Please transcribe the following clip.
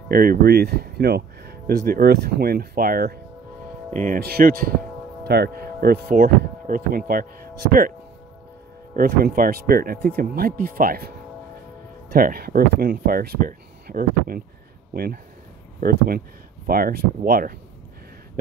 Air you breathe, you know, is the earth, wind, fire, and shoot, tired, earth, four, earth, wind, fire, spirit. Earth, wind, fire, spirit. And I think there might be five. Tired, earth, wind, fire, spirit. Earth, wind, wind, earth, wind, fire, spirit, water.